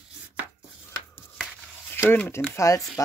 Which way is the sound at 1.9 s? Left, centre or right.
Left.